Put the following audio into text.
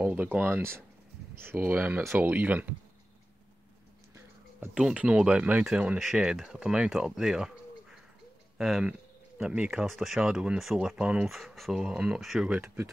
All the glands, so it's all even. I don't know about mounting it on the shed. If I mount it up there, it may cast a shadow on the solar panels, so I'm not sure where to put